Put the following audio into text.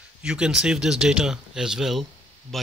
You can save this data as well by